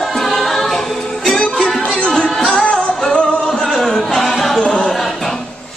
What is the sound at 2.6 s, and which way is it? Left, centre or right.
Music, left.